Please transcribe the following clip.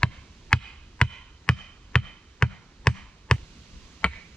(no speech)